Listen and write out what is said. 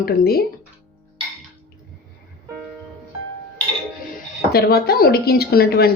ఉంటుంది. తర్వాత ఉడికించుకున్నటువంటి